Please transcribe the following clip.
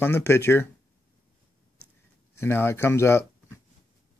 On the picture, and now it comes up.